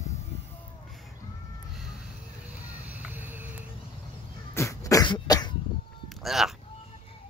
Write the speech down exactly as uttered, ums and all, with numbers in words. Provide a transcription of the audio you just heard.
Ah.